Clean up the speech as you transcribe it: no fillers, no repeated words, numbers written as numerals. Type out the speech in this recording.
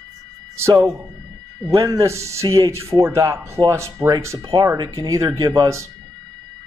So when this CH4 dot plus breaks apart, it can either give us